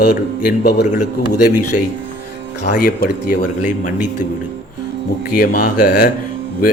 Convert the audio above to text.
என்பவர்களுக்கு உதவி செய். காயப்படுத்தியவர்களை மன்னித்து விடு. முக்கியமாக.